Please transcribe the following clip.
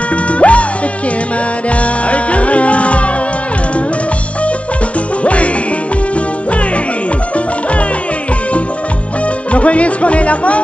Te quemará. ¡Ay, qué rico! ¡Hey! ¡Hey! ¡Hey! No juegues con el amor.